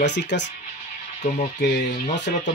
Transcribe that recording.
Clásicas, como que no se lo